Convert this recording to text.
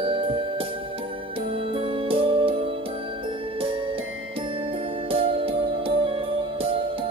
(no speech)